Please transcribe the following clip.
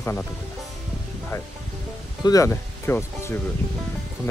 かなと思います。はい。それではね、今日のスピチューブこんな